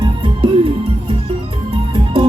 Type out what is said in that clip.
โอ